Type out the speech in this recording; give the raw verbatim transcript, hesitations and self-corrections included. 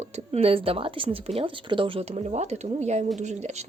Не здаватись, не зупинятись, продовжувати малювати, тому я йому дуже вдячна.